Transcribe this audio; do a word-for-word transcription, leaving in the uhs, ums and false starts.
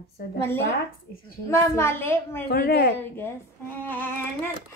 So the Mali. Fox is chasing. Mamali. Correct. And.